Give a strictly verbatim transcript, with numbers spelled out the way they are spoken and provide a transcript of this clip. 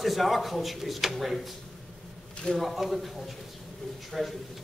As our culture is great, there are other cultures with treasure.